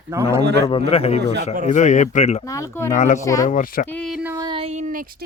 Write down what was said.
November ಬಂದರೆ 5 ವರ್ಷ. ಇದು ಏಪ್ರಿಲ್. 4.5 4.5 ವರ್ಷ. ಇನ್ನು ನೆಕ್ಸ್ಟ್.